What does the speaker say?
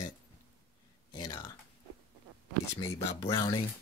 And it's made by Browning.